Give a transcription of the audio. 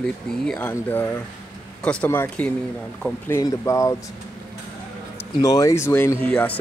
Lately, and customer came in and complained about noise when he